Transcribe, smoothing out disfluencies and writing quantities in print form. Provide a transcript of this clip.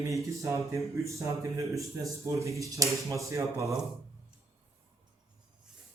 22 santim, 3 santimde üstüne spor dikiş çalışması yapalım.